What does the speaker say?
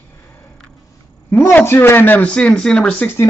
Multi-random CNC number 69.